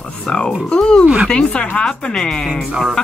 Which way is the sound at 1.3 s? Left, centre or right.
Left.